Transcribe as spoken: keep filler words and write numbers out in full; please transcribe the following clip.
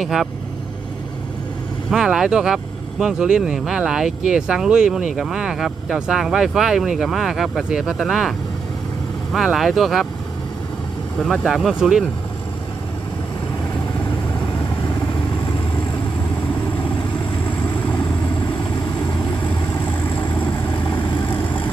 ครับ มาหลายตัวครับเมืองสุรินทร์นี่มาหลายเกสังลุยมันนี่ก็มาครับเจ้าสร้างไวไฟมันนี่ก็มาครับเกษตรพัฒนา มาหลายตัวครับ เป็นมาจากเมืองสุรินทร์